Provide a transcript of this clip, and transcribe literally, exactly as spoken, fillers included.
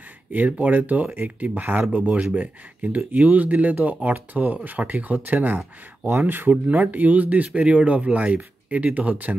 এরপরে তো একটি ভার্ব বসবে, কিন্তু ইউজ দিলে তো অর্থ সঠিক হচ্ছে না। One should not use this period of life, এটি তো হচ্ছে না।